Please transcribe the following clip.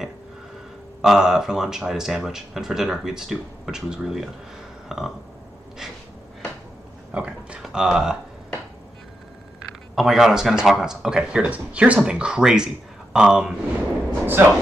Yeah. For lunch, I had a sandwich, and for dinner, we had stew, which was really good. Okay. Oh my god, I was going to talk about something. Okay, here it is. Here's something crazy. So,